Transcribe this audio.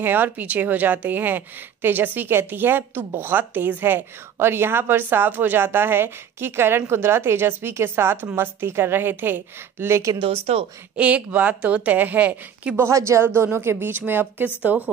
हैं और पीछे हो जाते हैं। तेजस्वी कहती है तू बहुत तेज़ है, और यहाँ पर साफ हो जाता है कि करण कुंद्रा तेजस्वी के साथ मस्ती कर रहे थे। लेकिन दोस्तों एक बात तो तय है कि बहुत जल्द दोनों के बीच में अब किस तो हो।